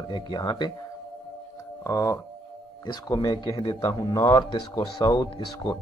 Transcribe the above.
एक यहाँ पे, और इसको मैं कह देता हूँ नॉर्थ, इसको साउथ, इसको।